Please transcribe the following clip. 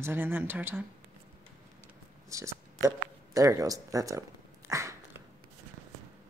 Is that in that entire time? It's just, yep, there it goes. That's out.